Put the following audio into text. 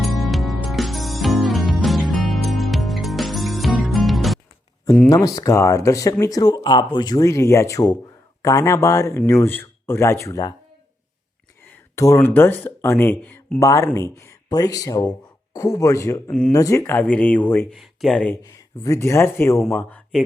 નમસ્કાર દર્શક મિત્રો, આપ જોઈ રહ્યા છો કાનાબાર ન્યૂઝ રાજુલા. ધોરણ 10 અને 12ની પરીક્ષાઓ ખૂબ જ નજીક આવી રહી હોય ત્યારે વિદ્યાર્થીઓમાં એક